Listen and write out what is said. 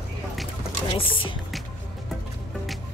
Nice.